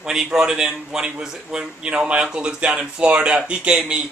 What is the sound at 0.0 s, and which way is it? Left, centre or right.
Speech, centre.